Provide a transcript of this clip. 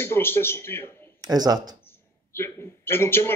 Sempre lo stesso tiro. Esatto. Cioè non c'è.